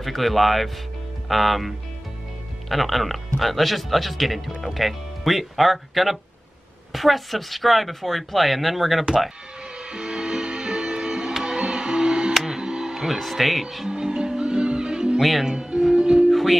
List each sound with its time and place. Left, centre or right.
0.0 s a woman's voice: centre
9.8 s music: right
13.2 s a woman's voice: centre
13.8 s music: right
15.1 s speech: centre
15.4 s music: right
16.3 s music: centre